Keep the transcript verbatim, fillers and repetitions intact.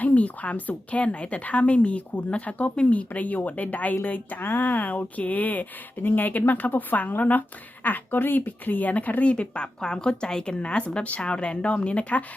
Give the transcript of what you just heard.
ให้มีความสุขแค่ไหน แต่ถ้าไม่มีคุณนะคะ ก็ไม่มีประโยชน์ใดๆเลยจ้าโอเค เป็นยังไงกันบ้างคะพอฟังแล้วเนาะอ่ะก็รีบไปเคลียร์นะคะ รีบไปปรับความเข้าใจกันนะสำหรับชาวแรนดอมนี้นะคะ